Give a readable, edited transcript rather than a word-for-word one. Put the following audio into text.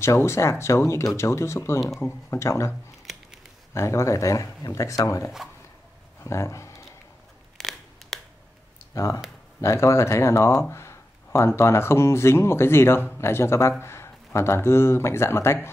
Chấu sạc, chấu như kiểu chấu tiếp xúc thôi, không quan trọng đâu. Đấy, các bác có thể thấy này, em tách xong rồi đấy. Đấy. Đó. Đấy, các bác có thể thấy là nó hoàn toàn là không dính một cái gì đâu. Đấy, cho các bác hoàn toàn cứ mạnh dạn mà tách.